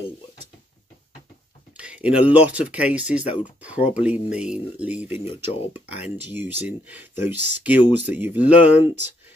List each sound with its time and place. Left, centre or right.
1.8 s speech: centre
5.2 s speech: centre
5.7 s speech: centre